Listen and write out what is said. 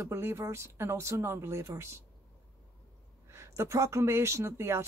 Believers and also non-believers. The proclamation of the